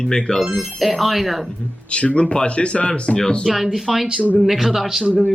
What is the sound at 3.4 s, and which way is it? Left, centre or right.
Speech, centre.